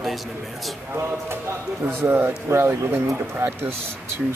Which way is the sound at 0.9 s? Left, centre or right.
Right.